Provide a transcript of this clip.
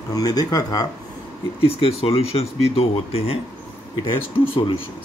हमने देखा था कि इसके सॉल्यूशंस भी दो होते हैं, it has two solutions.